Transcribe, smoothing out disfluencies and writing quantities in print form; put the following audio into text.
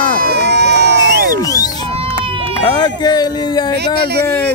Ok, Lidia, entonces.